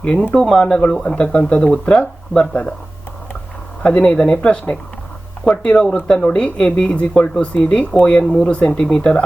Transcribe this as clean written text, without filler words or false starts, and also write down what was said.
8 ಮಾನಗಳು ಅಂತಕ್ಕಂಥದ್ದು ಉತ್ತರ ಬರ್ತದೆ. 15ನೇ ಪ್ರಶ್ನೆ. ಕೊಟ್ಟಿರೋ ವೃತ್ತ ನೋಡಿ, AB is equal to CD, ON 3 centimetre.